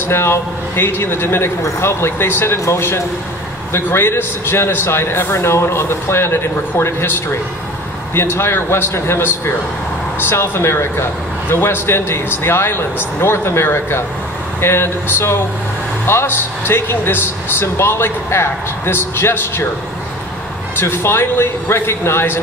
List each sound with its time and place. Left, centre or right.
0.0 s speech: left
20.7 s speech: left